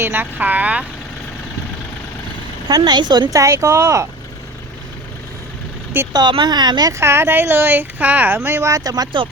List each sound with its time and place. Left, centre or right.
0.0 s speech: right
2.6 s speech: right
3.3 s speech: right
6.1 s speech: right
6.9 s speech: right
8.4 s speech: right
8.7 s speech: right